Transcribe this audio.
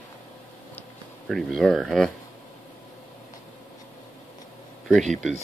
Pretty bizarre, huh? Pretty bizarre.